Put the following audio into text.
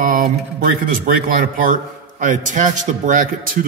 Breaking this brake line apart, I attached the bracket to the